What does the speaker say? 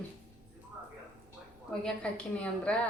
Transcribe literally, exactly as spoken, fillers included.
ಒಗ್ಯಾಕೆ ಹಾಕಿನಿ ಅಂದ್ರೆ.